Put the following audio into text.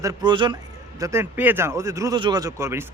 প্রয়োজন যাতে পেয়ে যান অতি দ্রুত যোগাযোগ করবেন।